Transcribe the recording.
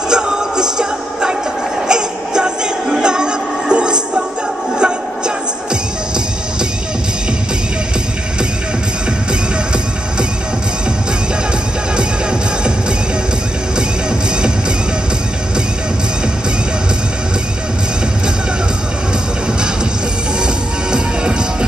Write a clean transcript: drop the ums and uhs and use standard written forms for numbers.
Strongest your fighter. It doesn't matter who's wrong or right. Just beat it.